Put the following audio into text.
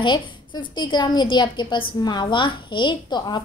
है। 50 ग्राम यदि आपके पास मावा है तो आप